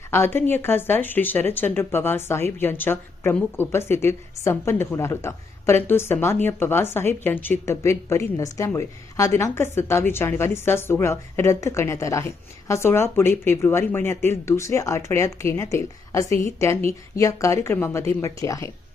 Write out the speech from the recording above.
आदरणीय खासदार श्री शरदचंद्र पवार साहेब यांच्या प्रमुख उपस्थितीत संपन्न होणार होता. परंतु सन्माननीय पवार साहेब यांची तब्येत बरी नसल्यामुळे हा दिनांक 27 जानेवारीचा सोहळा रद्द करण्यात आला आहे. हा सोहळा पुढे फेब्रुवारी महिन्यातील दुसऱ्या आठवड्यात घेण्यात येईल, असेही त्यांनी या कार्यक्रमामध्ये म्हटले आहे.